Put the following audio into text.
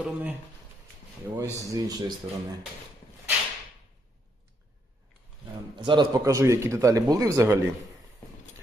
Сторони і ось з іншої сторони. Зараз покажу, які деталі були взагалі.